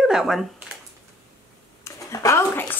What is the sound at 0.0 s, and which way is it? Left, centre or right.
Speech, centre.